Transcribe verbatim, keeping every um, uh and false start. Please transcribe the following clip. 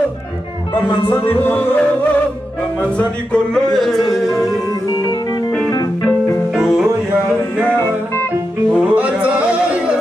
Bamatsa likolo, bamatsa likolo. Oh ya ya, oh ya.